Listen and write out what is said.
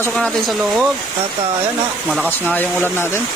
Pasok na natin sa loob at ayan na, malakas nga yung ulan natin.